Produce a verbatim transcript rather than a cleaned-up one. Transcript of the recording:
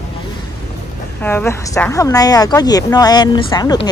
À, sẵn hôm nay có dịp Noel, sẵn được nghỉ.